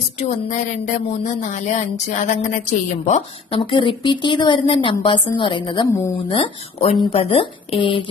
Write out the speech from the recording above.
1 2 3 4 5 അതങ്ങനെ ചെയ്യുമ്പോൾ നമുക്ക് റിപ്പീറ്റ് ചെയ്ത് വരുന്ന നമ്പേഴ്സ് എന്ന് പറയുന്നത് 3, 9, 7.